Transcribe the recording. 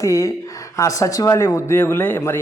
ఆ సచివాలయ ఉద్యోగులే మరి.